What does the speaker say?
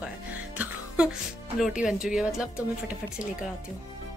है। तो रोटी बन चुकी है मतलब, तो मैं फटाफट से लेकर आती हूँ।